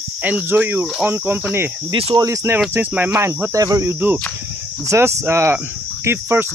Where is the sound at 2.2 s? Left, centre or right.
Right.